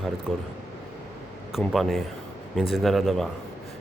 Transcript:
Hardcore Company, międzynarodowa.